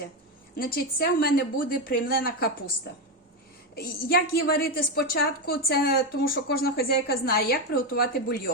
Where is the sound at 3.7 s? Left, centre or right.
Left.